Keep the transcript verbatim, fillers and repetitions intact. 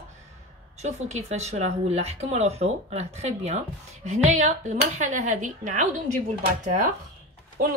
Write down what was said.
شوفوا كيفاش راه ولا حكم روحو، راه très bien. هنايا المرحلة هذه نعاودو نجيبو ال batteur.